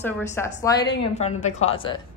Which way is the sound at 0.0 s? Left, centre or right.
Centre.